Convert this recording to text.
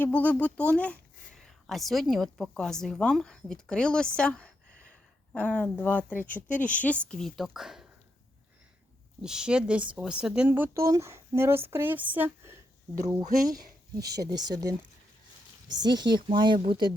Були бутони. А сьогодні от показую вам, відкрилося 2, 3, 4, 6 квіток. І ще десь ось один бутон не розкрився, другий, і ще десь один. Всіх їх має бути.